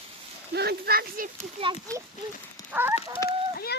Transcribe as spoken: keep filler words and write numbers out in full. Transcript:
Mamy dwa grzybki dla dziwki. Ale ja